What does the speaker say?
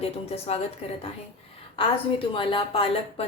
तुमचं स्वागत करत आहे. आज मी तुम्हाला पालक.